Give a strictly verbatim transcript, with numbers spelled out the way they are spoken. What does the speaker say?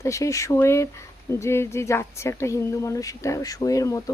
তা সেই শোয়ের যে যে যাচ্ছে একটা হিন্দু মানুষ, সেটা শোয়ের মতো।